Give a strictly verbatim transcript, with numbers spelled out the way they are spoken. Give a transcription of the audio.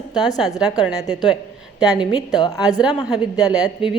सप्ताह साजरा करण्यात येतोय. त्यानिमित्त आजरा महाविद्यालयात विविध.